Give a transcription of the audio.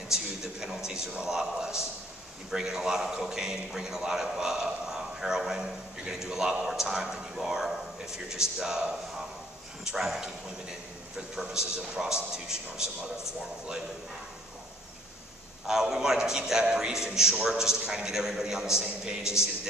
And two, the penalties are a lot less. You bring in a lot of cocaine, you bring in a lot of heroin, you're going to do a lot more time than you are if you're just trafficking women in for the purposes of prostitution or some other form of labor. We wanted to keep that brief and short just to kind of get everybody on the same page and see the